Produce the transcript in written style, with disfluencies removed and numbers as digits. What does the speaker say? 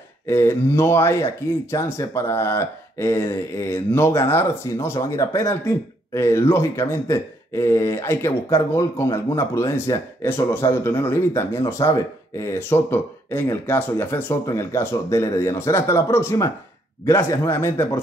No hay aquí chance para no ganar, si no se van a ir a penalti. Lógicamente hay que buscar gol con alguna prudencia. Eso lo sabe Otoniel Oliva y también lo sabe Soto en el caso, Jafet Soto en el caso del Herediano. Será hasta la próxima. Gracias nuevamente por